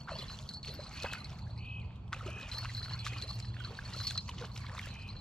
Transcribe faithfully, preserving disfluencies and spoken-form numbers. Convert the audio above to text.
(no speech)